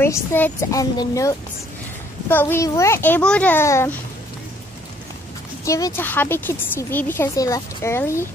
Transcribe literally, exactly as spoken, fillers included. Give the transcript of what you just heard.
Bracelets and the notes, but we weren't able to give it to Hobby Kids T V because they left early.